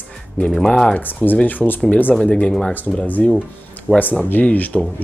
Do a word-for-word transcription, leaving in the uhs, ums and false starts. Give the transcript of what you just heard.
Game Max, inclusive a gente foi um dos primeiros a vender Game Max no Brasil, o Arsenal Digital,